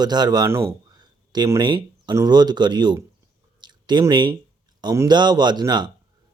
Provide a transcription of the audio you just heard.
વધારવાનો તેમણે અનુરોધ કર્યો. તેમણે અમદાવાદના.